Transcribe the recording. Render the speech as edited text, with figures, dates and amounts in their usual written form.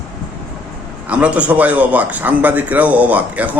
আমরা তো সবাই অবাক, সাংবাদিকরাও অবাক। এখন।